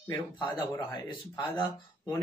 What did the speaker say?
मेरे को फ़ायदा हो रहा है। इस फ़ायदा होने।